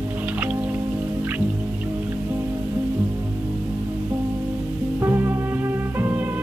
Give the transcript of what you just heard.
(no speech)